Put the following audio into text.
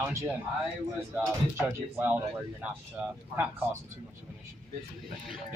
You and judge it well to where you're not causing too much of an issue.